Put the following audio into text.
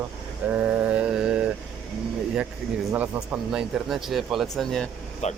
Jak, nie wiem, znalazł nas Pan na internecie, polecenie? Tak.